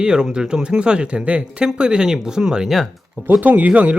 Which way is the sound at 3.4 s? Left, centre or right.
Right.